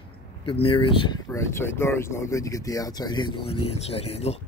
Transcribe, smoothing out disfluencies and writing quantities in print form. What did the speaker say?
The mirrors, right side door is no good. You get the outside handle and the inside handle.